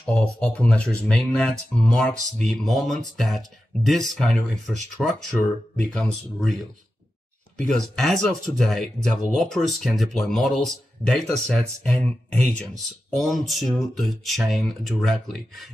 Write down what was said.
Of OpenLedger's mainnet marks the moment that this kind of infrastructure becomes real. Because as of today, developers can deploy models, datasets, and agents onto the chain directly.